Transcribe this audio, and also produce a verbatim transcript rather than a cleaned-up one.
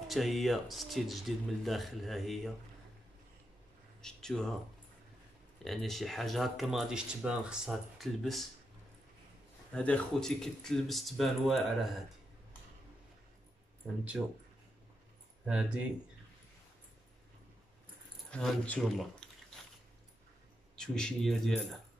حتى هي style جديد من الداخل، ها هي شفتوها، يعني شي حاجة هكا ما غاديش تبان، خصها تلبس. هذا خوتي كي تلبس تبان واعرة هادي، فهمتو؟ هادي ها نتوما التويشيه ديالها.